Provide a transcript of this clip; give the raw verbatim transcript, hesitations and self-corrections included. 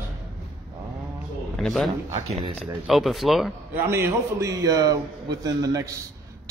Anybody? I can't answer that. Open floor? I mean, hopefully uh, within the next.